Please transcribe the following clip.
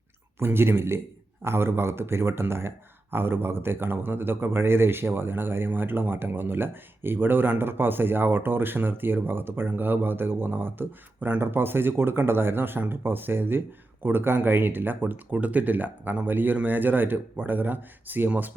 പുഞ്ചിരിമില്ല് ആ ഒരു ഭാഗത്ത്, പെരുവട്ടം താഴെ ആ ഒരു ഭാഗത്തേക്കാണ് പോകുന്നത്. ഇതൊക്കെ പഴയ ദേശീയപാതയാണ്, കാര്യമായിട്ടുള്ള മാറ്റങ്ങളൊന്നുമില്ല. ഇവിടെ ഒരു അണ്ടർ പാസേജ്, ആ ഓട്ടോറിക്ഷ നിർത്തിയ ഒരു ഭാഗത്ത്, പഴങ്കാവ് ഭാഗത്തേക്ക് പോകുന്ന ഭാഗത്ത് ഒരു അണ്ടർ പാസേജ് കൊടുക്കേണ്ടതായിരുന്നു. പക്ഷേ അണ്ടർ പാസേജ് കൊടുക്കാൻ കഴിഞ്ഞിട്ടില്ല, കൊടുത്തിട്ടില്ല. കാരണം വലിയൊരു മേജറായിട്ട് വടകര CM.